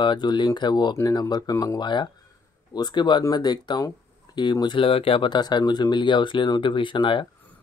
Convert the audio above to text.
जो लिंक है वो अपने नंबर पे मंगवाया। उसके बाद मैं देखता हूँ कि मुझे लगा क्या पता शायद मुझे मिल गया, इसलिए नोटिफिकेशन आया।